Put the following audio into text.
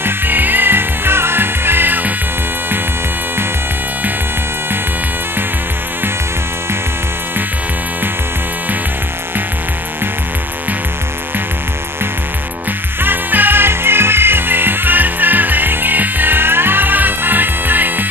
To me is so unreal. And so I do these words telling you now I might say.